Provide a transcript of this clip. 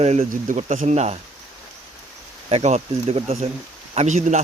যুদ্ধ করতেছেন না, একা হত্যা যুদ্ধ করতেছেন। আমি শুধু।